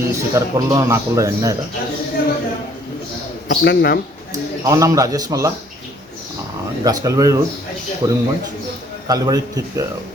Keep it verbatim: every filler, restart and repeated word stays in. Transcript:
স্বীকার করলো না না করলো জানি না এটা। আপনার নাম? আমার নাম রাজেশ মোল্লা, আহ, গাছকালীবাড়ি রোড, করিমগঞ্জ, কালীবাড়ির ঠিক।